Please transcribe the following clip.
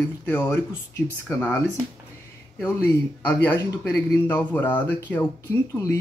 Livros teóricos de psicanálise. Eu li A Viagem do Peregrino da Alvorada, que é o quinto livro.